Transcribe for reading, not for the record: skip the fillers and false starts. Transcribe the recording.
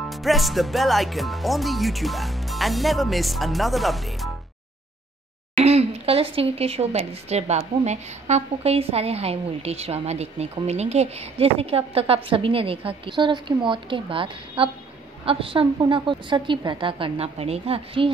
Press the bell icon on the YouTube app and never miss another update. Colors TV के show barrister बाबू में आपको कई सारे high voltage drama देखने को मिलेंगे। जैसे कि अब तक आप सभी ने देखा कि सौरभ की मौत के बाद अब संपूर्णा को सती प्रथा करना पड़ेगा। जी।